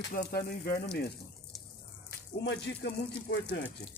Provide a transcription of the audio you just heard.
Plantar no inverno mesmo. Uma dica muito importante.